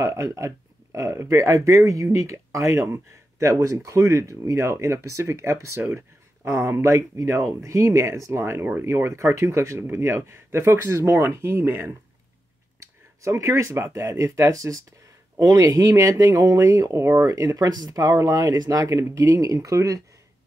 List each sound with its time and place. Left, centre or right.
0.0 s speech: right
13.2 s speech: right